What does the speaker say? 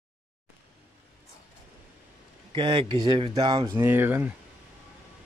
Kijk eens even, dames en heren.